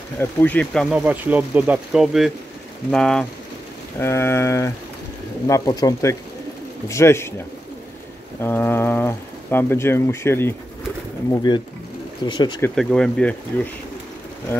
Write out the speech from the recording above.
Później planować lot dodatkowy na początek września. Tam będziemy musieli, mówię, troszeczkę te gołębie już.